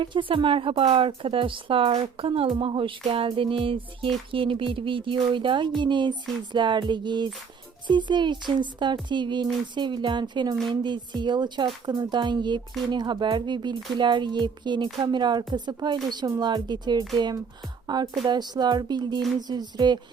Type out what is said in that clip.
Herkese merhaba arkadaşlar. Kanalıma hoş geldiniz. Yepyeni bir videoyla yine sizlerleyiz. Sizler için Star TV'nin sevilen fenomen dizisi Yalı Çapkını'dan yepyeni haber ve bilgiler, yepyeni kamera arkası paylaşımlar getirdim. Arkadaşlar, bildiğiniz üzere.